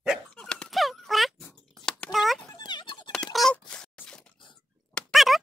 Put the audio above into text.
Una, două, trei, patru.